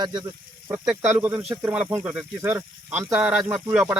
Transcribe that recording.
राज्यातून, प्रत्येक तालुक्यातून शेतकरी मला फोन करतात की सर, आमचा राजमा पिवळा पडा.